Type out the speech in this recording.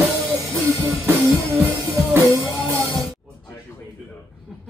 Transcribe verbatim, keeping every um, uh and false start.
One tissue will do it.